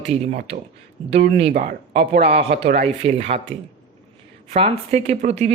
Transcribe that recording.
মতো দুর্নিবার অপরাহত রাইফেল হাতে। ফ্রান্স থেকে।